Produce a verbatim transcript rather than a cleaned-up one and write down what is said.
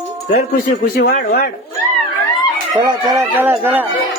चल खुशी खुशी, वाढ वाढ. चला चला चला चला.